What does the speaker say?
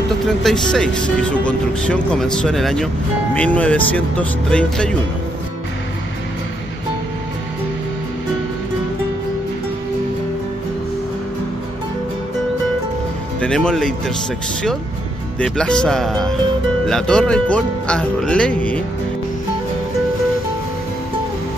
1936 y su construcción comenzó en el año 1931. Tenemos la intersección de Plaza La Torre con Arlegui.